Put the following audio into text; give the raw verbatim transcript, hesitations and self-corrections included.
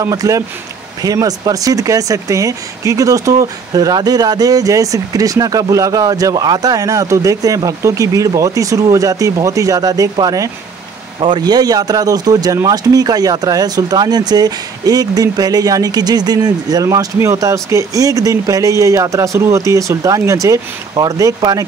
मतलब फेमस प्रसिद्ध कह सकते हैं, क्योंकि दोस्तों राधे राधे जय श्री कृष्णा का बुलावा जब आता है ना तो देखते हैं भक्तों की भीड़ बहुत ही शुरू हो जाती है, बहुत ही ज़्यादा देख पा रहे हैं। और यह यात्रा दोस्तों जन्माष्टमी का यात्रा है। सुल्तानगंज से एक दिन पहले, यानी कि जिस दिन जन्माष्टमी होता है उसके एक दिन पहले ये यात्रा शुरू होती है सुल्तानगंज से। और देख पा रहे हैं।